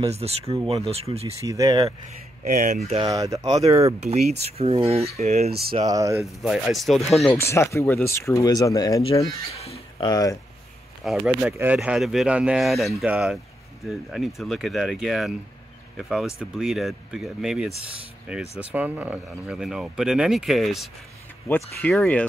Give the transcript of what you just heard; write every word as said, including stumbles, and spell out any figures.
Is the screw, one of those screws you see there. And uh, the other bleed screw is, uh, like, I still don't know exactly where the screw is on the engine. Uh, uh, Redneck Ed had a bit on that, and uh, the, I need to look at that again. If I was to bleed it, maybe it's maybe it's this one. I don't really know. But in any case, what's curious